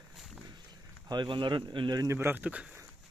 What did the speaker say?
Hayvanların önlerini bıraktık.